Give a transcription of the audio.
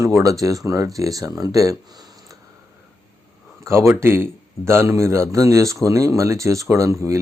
కూడా చేసుకున్నట్టు చేశాను. అంటే కాబట్టి దాన్ని మీరు అర్థం చేసుకొని మళ్ళీ చేసుకోవడానికి వీలు.